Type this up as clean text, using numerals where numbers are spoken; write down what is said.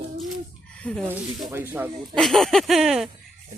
Hindi ko kayo sagutin.